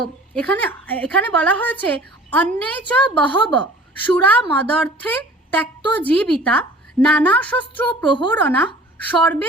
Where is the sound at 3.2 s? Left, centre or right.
Centre.